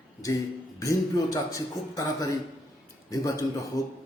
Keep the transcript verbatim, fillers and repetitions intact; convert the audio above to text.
যে বিএনপিও চাচ্ছে খুব তাড়াতাড়ি নির্বাচনটা হোক।